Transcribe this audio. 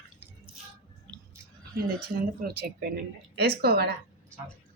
నేను తెచ్చినందుకు రుచి ఎక్కువైనా. వేసుకోవాడా?